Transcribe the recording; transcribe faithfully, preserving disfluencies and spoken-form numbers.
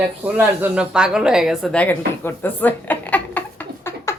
খোলার জন্য পাগল হয়ে গেছে, দেখেন কি করতেছে।